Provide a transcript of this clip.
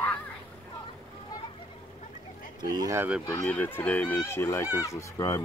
There you have it, Bermuda Today. Make sure you like and subscribe.